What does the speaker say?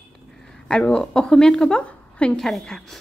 আৰু অসমীয়াত ক'ব সংখ্যা ৰেখা।